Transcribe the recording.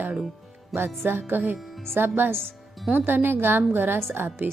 બાદશાહ કહે, શાબાશ, હું તને ગામ ગરાસ આપીશ.